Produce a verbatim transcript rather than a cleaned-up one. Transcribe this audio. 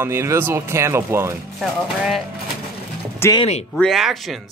On the invisible candle blowing. So over it. Danny, reactions.